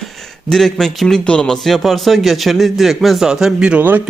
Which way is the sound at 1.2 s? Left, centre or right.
Centre.